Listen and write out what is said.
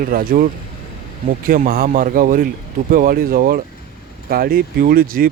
राजूर मुख्य महामार्गावरील तुपेवाडीजवळ काळी पिवळी जीप.